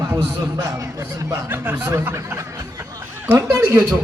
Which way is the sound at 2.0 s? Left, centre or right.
Right.